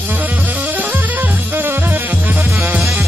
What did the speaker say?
(no speech)